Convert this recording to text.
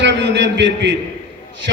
Union বিএনপির।